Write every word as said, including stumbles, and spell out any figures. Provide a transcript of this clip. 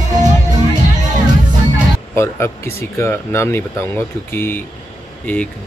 और अब किसी का नाम नहीं बताऊंगा क्योंकि एक।